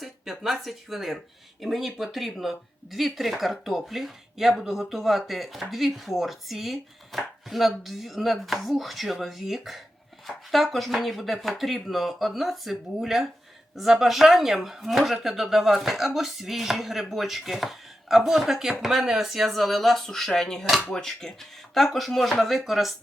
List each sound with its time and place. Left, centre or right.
0.0 s speech: centre